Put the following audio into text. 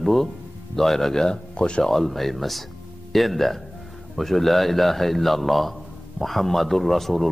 Bu doiraga qo'sha olmaymiz. Endi o'sha la ilaha illalloh Muhammadur Rasululloh.